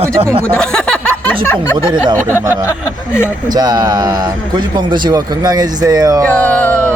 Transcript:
꾸지뽕보다. 꾸지뽕 모델이다 우리 엄마가. 자, 꾸지뽕 드시고 건강해지세요. 야.